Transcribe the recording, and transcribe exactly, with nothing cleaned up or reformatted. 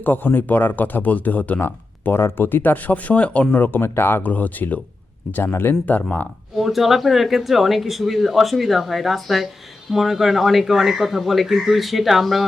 কখনোই পড়ার কথা বলতে হতো না। পড়ার প্রতি তার সবসময় অন্যরকম একটা আগ্রহ ছিল, জানালেন তার মা। ওর চলাফেরার ক্ষেত্রে অনেকই সুবিধা অসুবিধা হয় রাস্তায়, মনে করেন অনেকে অনেক কথা বলে, কিন্তু সেটা আমরা।